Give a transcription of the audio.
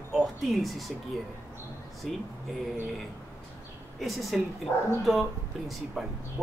hostil, si se quiere, ¿sí? Ese es el punto principal.